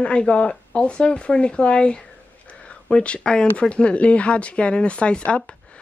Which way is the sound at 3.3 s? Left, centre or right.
Centre.